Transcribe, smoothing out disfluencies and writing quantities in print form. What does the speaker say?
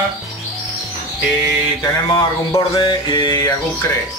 Y tenemos algún borde y algún cre.